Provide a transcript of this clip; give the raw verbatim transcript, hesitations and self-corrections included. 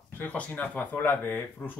Soy José Ignacio Azuela de Frusu.